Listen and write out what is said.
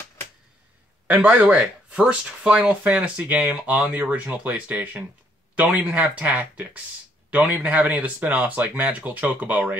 And by the way, first Final Fantasy game on the original PlayStation. Don't even have Tactics. Don't even have any of the spin-offs like Magical Chocobo.